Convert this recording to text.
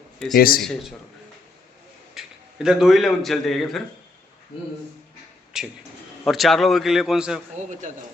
AC. 600 रुपये, ठीक। इधर दो ही लोग चलते हैं क्या फिर? ठीक। और चार लोगों के लिए कौन सा? वो बताता हूँ।